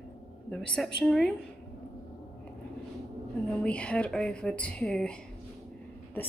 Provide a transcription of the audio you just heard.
The reception room. And then we head over to the